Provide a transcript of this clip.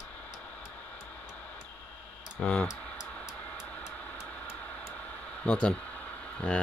Nothing.